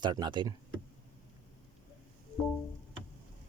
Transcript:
Start natin.